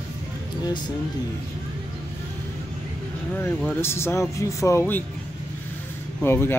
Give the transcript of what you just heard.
Yes, indeed. All right, well, this is our view for a week. Well, we got